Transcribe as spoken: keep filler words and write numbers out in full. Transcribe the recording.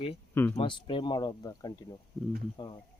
ಹ್ಮ್. ಮಸ್ತ್ ಸ್ಪ್ರೇ ಮಾಡೋದು ಕಂಟಿನ್ಯೂ. ಹ್ಮ್ ಹ್ಮ್. ಹಾಂ.